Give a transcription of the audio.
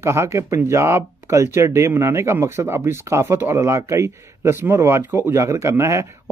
कहा कि Punjab culture day मनाने का मकसद अपनी सकाफत और इलाकाई रस्म रिवाज को उजागर करना है।